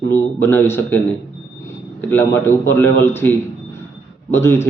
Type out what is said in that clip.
બનાવી શકે નહીં. એટલા માટે ઉપર લેવલથી બધુંય થઈ.